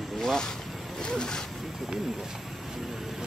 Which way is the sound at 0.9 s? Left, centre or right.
Left.